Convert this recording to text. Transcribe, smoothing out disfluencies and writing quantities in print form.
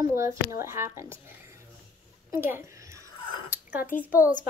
Below if you know what happened. Okay. Got these bowls.